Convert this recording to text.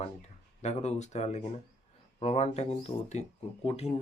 এটা দেখো তো বুঝতে পারলে কিনা। প্রমাণটা কিন্তু অতি কঠিন।